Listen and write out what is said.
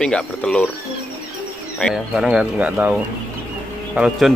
Nggak bertelur. Nah, ya, karena nggak tahu. Kalau John.